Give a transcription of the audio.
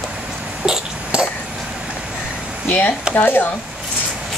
Yeah, nói giận.